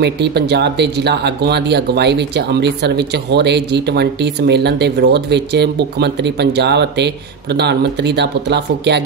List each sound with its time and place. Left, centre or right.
0.0 s speech: right